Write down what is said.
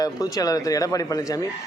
பொதுச் செயலாளர் திரு எடப்பாடி பழனிசாமி.